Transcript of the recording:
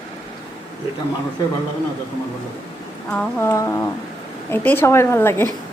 যেটা মানুষের ভালো লাগে না, ওটা তোমার ভালো লাগে। ও, এটাই সবার ভালো লাগে।